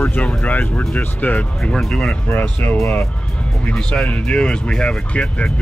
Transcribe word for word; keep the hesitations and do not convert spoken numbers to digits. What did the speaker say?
Overdrives weren't just uh, they weren't doing it for us. So uh, what we decided to do is we have a kit that